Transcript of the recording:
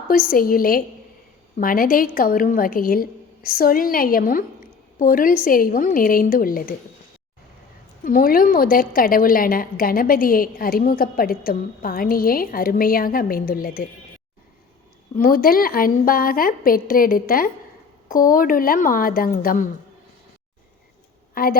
செய்யுளே மனதை கவரும் வகையில் சொல் நயமும் பொருள் செறிவும் நிறைந்து உள்ளது. முழு முதற் கடவுளான கணபதியை அறிமுகப்படுத்தும் பாணியே அருமையாக அமைந்துள்ளது. முதல் அன்பாக பெற்றெடுத்த கோடுல மாதங்கம்.